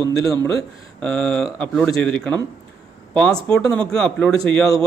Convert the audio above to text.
1-ൽ നമ്മൾ അപ്ലോഡ് ചെയ്തിരിക്കണം. പാസ്പോർട്ട് നമുക്ക് അപ്ലോഡ് ചെയ്യാം. അതുപോലെ.